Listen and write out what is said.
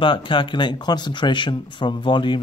About calculating concentration from volume.